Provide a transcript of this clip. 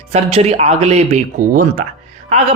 Surgery ಆಗಲೇಬೇಕು ಅಂತ. ಆಗ.